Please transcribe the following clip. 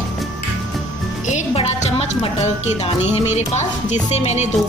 एक बड़ा चम्मच मटर के दाने हैं मेरे पास, जिससे मैंने 2